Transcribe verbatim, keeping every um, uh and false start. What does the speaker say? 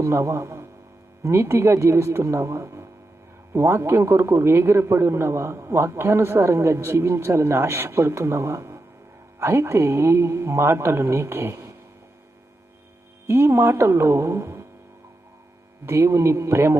ఉన్నావా? నీతిగా జీవిస్తున్నావా? వాక్యం కొరకు వేగిరపడి ఉన్నావా? వాక్యానుసారంగా జీవించాలని ఆశపడుతున్నావా? అయితే ఈ మాటలు నీకే. ఈ మాటల్లో దేవుని ప్రేమ.